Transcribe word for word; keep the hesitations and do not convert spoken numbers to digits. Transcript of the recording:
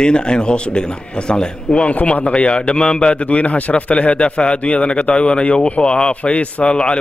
Aynu hoos u dhignaa, saasaan leeyahay. Waan ku mahadnaqayaa dhammaanba dadweynaha sharafta leh ee daafaha adduunyada naga daawanayo. Wuxuu ahaa Faysal Cali.